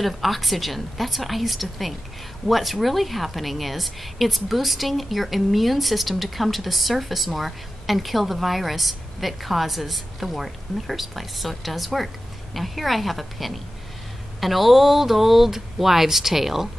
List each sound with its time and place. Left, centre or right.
0.0 s a woman's voice: centre